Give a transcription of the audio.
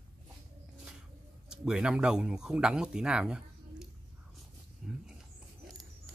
Bưởi năm đầu không đắng một tí nào nhá.